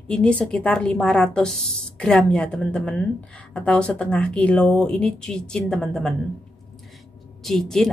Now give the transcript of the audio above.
Ini sekitar 500 gram ya teman-teman, atau setengah kilo. Ini cicin teman-teman. Cicin.